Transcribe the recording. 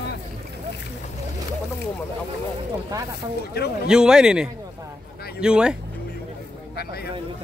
อยู่ไหมนี่ อยู่ไหม